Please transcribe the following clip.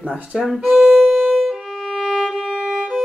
15.